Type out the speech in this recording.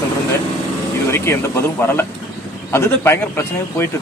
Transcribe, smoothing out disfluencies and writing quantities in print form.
இருந்து இது வரைக்கும் எந்த பதிலும் வரல. அதுதான் பயங்கர பிரச்சனையாக போயிட்டு.